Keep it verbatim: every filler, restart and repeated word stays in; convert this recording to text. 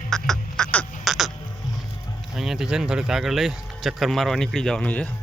અહીંયાથી છે ને થોડીક આગળ લઈ ચક્કર મારવા નીકળી જવાનું છે.